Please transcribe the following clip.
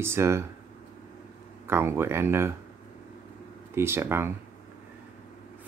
X cộng với N thì sẽ bằng.